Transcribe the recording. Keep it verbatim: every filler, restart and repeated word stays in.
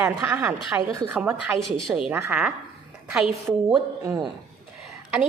ถ้าอาหารไทยก็คือคำว่าไทยเฉยๆนะคะ Thai food อืม อันนี้